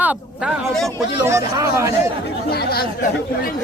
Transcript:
ถ้าเอาคนที่ลง5,000